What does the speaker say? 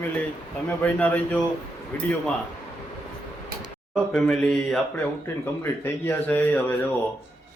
Family, તમે ભાઈના રહીજો વિડીયોમાં. ફેમિલી, આપણે ઉઠીને કમ્પ્લીટ થઈ ગયા છે. હવે જુઓ.